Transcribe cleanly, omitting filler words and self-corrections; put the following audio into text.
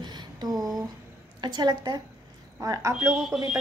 तो अच्छा लगता है और आप लोगों को भी।